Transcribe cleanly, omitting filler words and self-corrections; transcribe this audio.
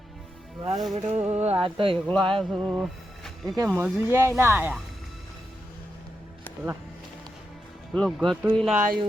મારો બેટો, આ તો એકલો આવ્યો છું. એ કે મજૂરી ના આયા, પેલો ગટુય ના આવ્યું.